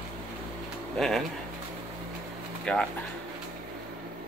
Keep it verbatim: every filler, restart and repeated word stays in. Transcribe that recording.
Then got